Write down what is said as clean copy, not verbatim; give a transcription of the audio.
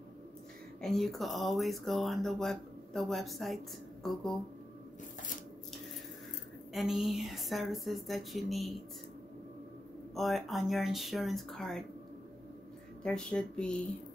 And you could always go on the website, Google any services that you need, or on your insurance card there should be.